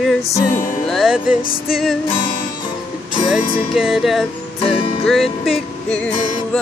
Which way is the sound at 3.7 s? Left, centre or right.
Centre.